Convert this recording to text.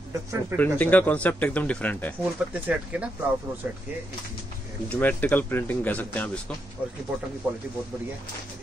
Different printing का concept एकदम different है, फूल पत्ते से हटके ना, फ्लावर फ्लोर से हटके, ज्योमेट्रिकल प्रिंटिंग कह सकते हैं आप इसको। और इसकी बॉटम की क्वालिटी बहुत बढ़िया है।